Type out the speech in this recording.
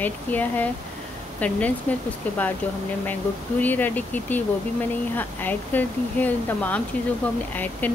Add किया है condense milk. उसके बाद जो हमने mango puree ready की थी वो भी मैंने यहाँ ऐड कर दी है। इन तमाम चीज़ों को हमने ऐड करने।